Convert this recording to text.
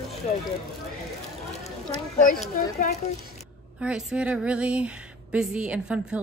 So good. Oyster crackers. All right, so we had a really busy and fun-filled